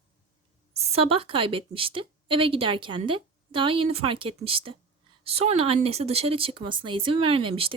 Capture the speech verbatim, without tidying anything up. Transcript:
Sabah kaybetmişti, eve giderken de daha yeni fark etmişti. Sonra annesi dışarı çıkmasına izin vermemişti.